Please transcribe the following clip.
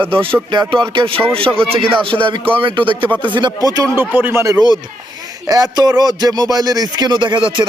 দর্শক, নেটওয়ার্কের সমস্যা হচ্ছে কিনা আসলে আমি কমেন্টও দেখতে পাচ্ছি না। প্রচন্ড পরিমাণে রোদ, এত রোদ যে মোবাইলের স্ক্রিনও দেখা যাচ্ছে না।